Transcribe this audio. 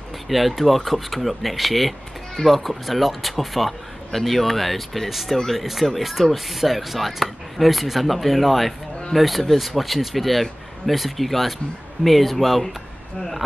You know, the World Cup's coming up next year. The World Cup is a lot tougher than the Euros, but it's still so exciting. Most of us have not been alive. Most of us watching this video, most of you guys, me as well.